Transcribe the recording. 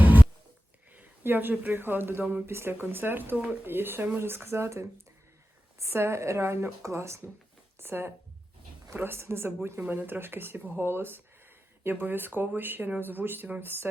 Я вже приїхала додому після концерту, і що я можу сказати? Це реально класно. Це просто незабутньо, у мене трошки сів голос. Я обов'язково ще не озвучу вам все.